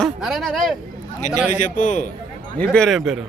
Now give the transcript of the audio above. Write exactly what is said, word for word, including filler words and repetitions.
నువ్వు చెప్పు. నీ పేరు ఏం పేరు?